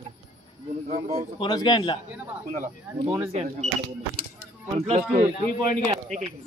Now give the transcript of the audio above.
Bonus घ्या यांना. कुणाला? बोनस घ्या. 1 + 2 3 पॉईंट घ्या. एक एक.